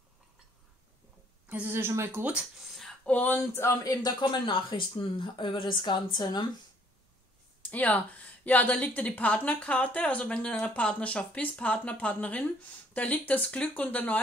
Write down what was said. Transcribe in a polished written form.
Das ist ja schon mal gut. Und eben da kommen Nachrichten über das Ganze. Ne? Ja, da liegt ja die Partnerkarte, also wenn du in einer Partnerschaft bist, Partner, Partnerin, da liegt das Glück und der